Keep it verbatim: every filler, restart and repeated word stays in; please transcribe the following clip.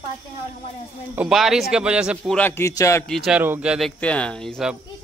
पाते हैं और हमारे हस्बैंड और बारिश के वजह से पूरा कीचड़ कीचड़ हो गया, देखते हैं ये सब।